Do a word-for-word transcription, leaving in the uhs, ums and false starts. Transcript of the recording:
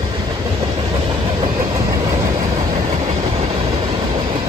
(no speech)